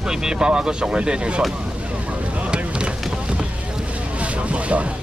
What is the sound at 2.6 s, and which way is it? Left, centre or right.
Boat, right.